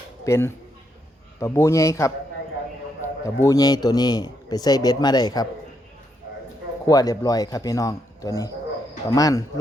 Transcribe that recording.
เป็น ปลาบูใหญ่ครับ ปลาบูใหญ่ตัวนี้ไปใส่เบ็ดมาได้ครับ คั่วเรียบร้อยครับพี่น้องตัวนี้ ประมาณ